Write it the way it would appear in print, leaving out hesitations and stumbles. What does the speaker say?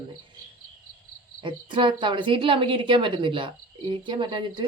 എത്ര തവണ സീറ്റിൽ അമ്മയ്ക്ക് ഇരിക്കാൻ പറ്റുന്നില്ല. ഇരിക്കാൻ പറ്റാഞ്ഞിട്ട്.